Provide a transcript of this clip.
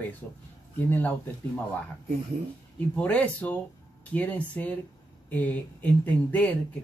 Peso, tienen la autoestima baja. Y por eso quieren entender que